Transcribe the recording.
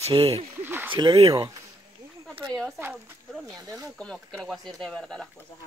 Sí, sí le dijo. No, pero yo, o sea, bromeando, no como que le voy a decir de verdad las cosas.